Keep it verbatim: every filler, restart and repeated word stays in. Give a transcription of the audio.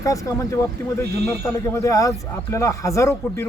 विकास कामांच्या बाबतीमध्ये जुन्नर तालुक्यामध्ये आज आपल्याला हजारो कोटी.